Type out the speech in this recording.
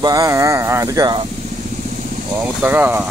Ba, dekat. Orang utara.